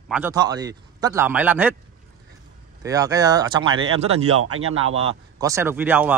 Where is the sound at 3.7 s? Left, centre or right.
Right.